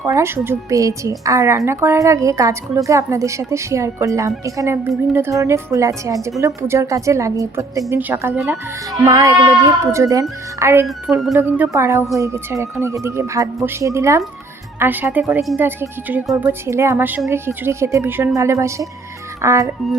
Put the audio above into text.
করার সুযোগ পেয়েছি। আর রান্না করার আগে গাছগুলোকে আপনাদের সাথে শেয়ার করলাম। এখানে বিভিন্ন ধরনের ফুল আছে, আর যেগুলো পুজোর কাজে লাগে। প্রত্যেক দিন সকালবেলা মা এগুলো দিয়ে পুজো দেন। আর এই ফুলগুলো কিন্তু পাড়াও হয়ে গেছে। আর এখন এদিকে ভাত বসিয়ে দিলাম। আর সাথে করে কিন্তু আজকে খিচুড়ি করব। ছেলে আমার সঙ্গে খিচুড়ি খেতে ভীষণ ভালোবাসে। আর